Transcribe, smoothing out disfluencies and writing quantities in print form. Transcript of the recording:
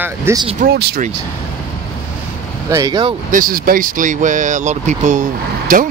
This is Broad Street. There you go. This is basically where a lot of people don't